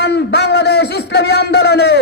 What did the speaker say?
বাংলাদেশ ইসলামী আন্দোলনে।